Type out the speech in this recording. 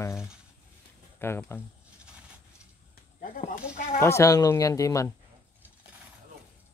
Ca Ngọc Ân. Có sơn luôn nha anh chị mình.